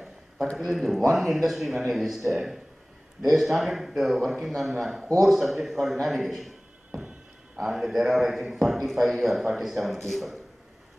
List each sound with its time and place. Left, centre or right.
0.6 s a man's voice: centre
7.5 s a man's voice: centre